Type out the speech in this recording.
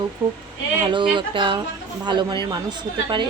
খুব ভালো একটা ভালো মানের মানুষ হতে পারে।